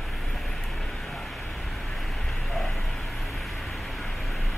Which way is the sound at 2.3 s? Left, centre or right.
Centre.